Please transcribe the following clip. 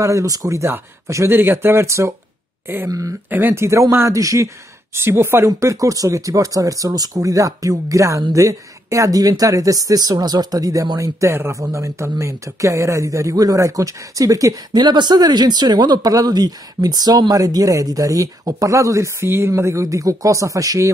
Dell'oscurità, faceva vedere che attraverso eventi traumatici si può fare un percorso che ti porta verso l'oscurità più grande e a diventare te stesso una sorta di demone in terra, fondamentalmente, ok? Hereditary, quello era il concetto. Sì, perché nella passata recensione, quando ho parlato di Midsommar e di Hereditary, ho parlato del film, di cosa faceva.